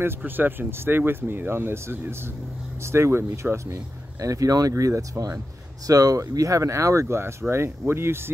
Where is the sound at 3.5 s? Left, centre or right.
Right.